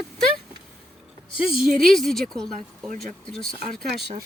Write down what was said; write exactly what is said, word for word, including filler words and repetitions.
Siz yeri izleyecek olacaktınız arkadaşlar.